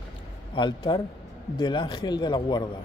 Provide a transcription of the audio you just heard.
Altar del Ángel de la Guarda.